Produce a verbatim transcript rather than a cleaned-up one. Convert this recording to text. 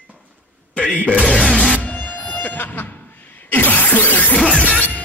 Baby. If I could.